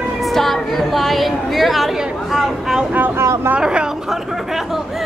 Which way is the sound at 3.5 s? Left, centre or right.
Centre.